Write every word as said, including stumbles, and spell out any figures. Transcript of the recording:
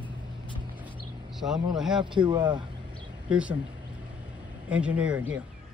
So I'm gonna have to uh, do some engineering here.